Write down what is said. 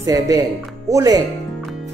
7. Ulit.